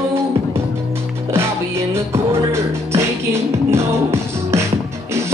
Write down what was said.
I'll be in the corner taking notes.